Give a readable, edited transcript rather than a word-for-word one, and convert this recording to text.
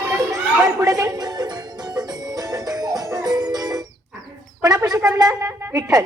बर, पुढे दे. कोणापाशी थांबलं? विठ्ठल.